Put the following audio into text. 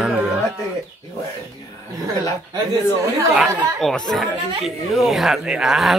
O sea,